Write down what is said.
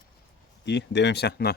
І дивимося на